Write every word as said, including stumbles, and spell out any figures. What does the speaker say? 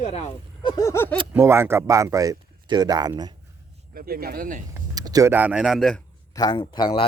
เรา เมื่อวานกลับบ้านไปเจอด่านไหม แล้วเป็นไง เจอด่านไอ้นั่นเด้อทางทางลาด